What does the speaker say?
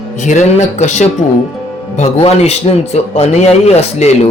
हिरण्यकश्यपू भगवान विष्णूंचो अनुयायी असलेलो.